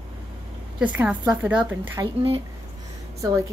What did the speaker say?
Just kind of fluff it up and tighten it so like